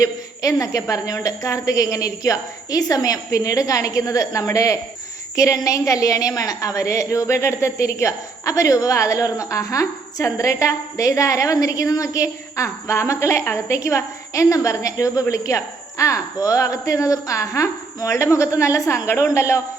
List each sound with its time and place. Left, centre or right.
0.0 s a woman's voice: left